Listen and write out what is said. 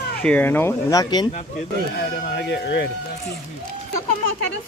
Here now, knocking. Knocking, I get red. So come out of the